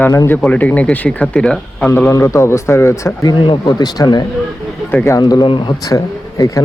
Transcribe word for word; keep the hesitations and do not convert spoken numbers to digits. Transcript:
জানেন যে পলিটেকনিকের শিক্ষার্থীরা আন্দোলনরত অবস্থায় রয়েছে, বিভিন্ন প্রতিষ্ঠানে থেকে আন্দোলন হচ্ছে এখানে।